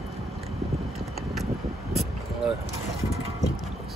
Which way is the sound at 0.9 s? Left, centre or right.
Centre.